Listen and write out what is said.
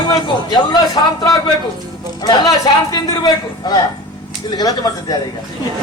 ಆಗ್ಬೇಕು, ಎಲ್ಲ ಶಾಂತರಾಗ್ಬೇಕು, ಎಲ್ಲ ಶಾಂತಿಯಿಂದ ಇರ್ಬೇಕು. ಅಲ್ಲ, ಇಲ್ಲಿ ಗಲಾಟೆ ಮಾಡ್ತಿದ್ದಾರೆ ಈಗ.